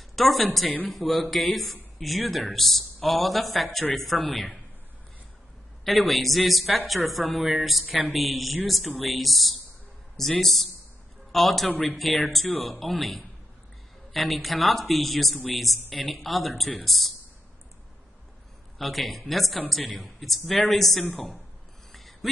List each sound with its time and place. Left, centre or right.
0.1 s a woman's voice: centre
5.9 s speech: centre
7.8 s speech: centre
8.1 s speech: centre
18.8 s speech: centre
21.9 s a sound: centre